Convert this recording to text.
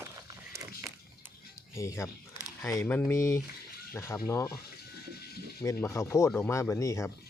นี่ครับ ให้มันมีนะครับเนาะ เม็ดมะข้าวโพดออกมาแบบนี้ครับ